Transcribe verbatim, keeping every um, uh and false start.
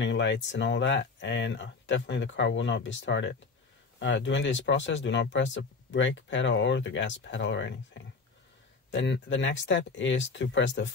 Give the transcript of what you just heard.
Lights and all that, and definitely the car will not be started. Uh, during this process, do not press the brake pedal or the gas pedal or anything. Then the next step is to press the